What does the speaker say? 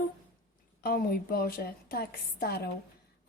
O mój Boże, tak starą.